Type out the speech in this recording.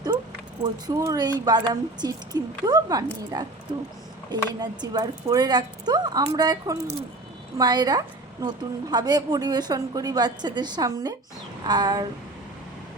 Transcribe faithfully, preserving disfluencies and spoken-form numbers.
প্রচুর এই বাদাম চিট কিন্তু বানিয়ে রাখতো, এই এনার্জি বার করে রাখতো। আমরা এখন মায়েরা নতুনভাবে পরিবেশন করি বাচ্চাদের সামনে। আর।